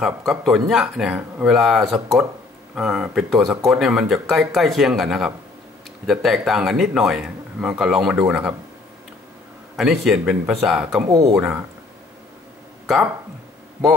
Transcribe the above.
ครับ กับตั๋วยะเนี่ย เวลาสะกด เป๋นตั๋วสะกดเนี่ยมันจะใก้เคียงกั๋นนะครับ จะแตกต่างกั๋นนิดหน่อย มันก็ลองมาดูนะครับ อันนี้เขียนเป๋นภาษากำอู้นะ กับ บ